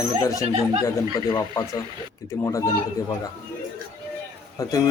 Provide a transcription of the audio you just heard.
आणि दर्शन घेऊन घ्या गणपती बाप्पाचं. किती मोठा गणपती बघा. फक्त.